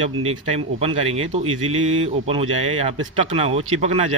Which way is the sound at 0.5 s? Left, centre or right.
Centre.